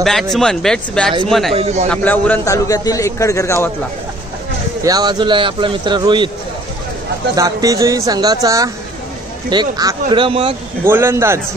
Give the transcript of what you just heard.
Batsman, best batsman आहे आपल्या उरण तालुक्यातील एकडघर गावातला. या बाजूला आहे आपला मित्र रोहित, धाकटी जुई संघाचा एक आक्रमक गोलंदाज.